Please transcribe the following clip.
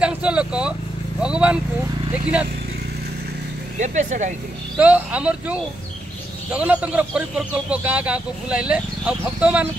ଅଧିକାଂଶ ଲୋକ ଭଗବାନଙ୍କୁ ଦେଖିନାହାନ୍ତି। କେବେ ସେଟା ହେଇଥିଲା? ତ ଆମର ଯେଉଁ ଜଗନ୍ନାଥଙ୍କର ପରିପ୍ରକଳ୍ପ ଗାଁ ଗାଁକୁ ବୁଲାଇଲେ ଆଉ ଭକ୍ତମାନଙ୍କୁ।